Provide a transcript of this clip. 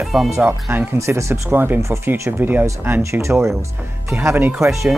A thumbs up and consider subscribing for future videos and tutorials. If you have any questions,